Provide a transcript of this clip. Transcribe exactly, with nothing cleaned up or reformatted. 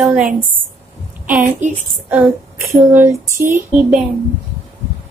Violence, and it's a cruelty ban.